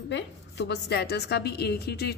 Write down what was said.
पे। तो बस डेटर्स का भी एक ही।